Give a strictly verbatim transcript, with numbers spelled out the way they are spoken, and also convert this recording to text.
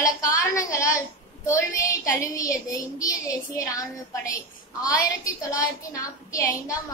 பல காரணங்களால் தோல்வியை தழுவியது இந்திய தேசிய இராணுவப் படை. ஆயிரத்தி தொள்ளாயிரத்தி நாற்பத்தி ஐந்தாம்.